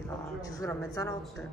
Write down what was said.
La chiusura a mezzanotte.